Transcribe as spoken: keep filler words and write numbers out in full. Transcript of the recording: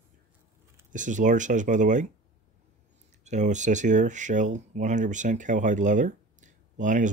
This is large size, by the way. So it says here, shell one hundred percent cowhide leather. Lining is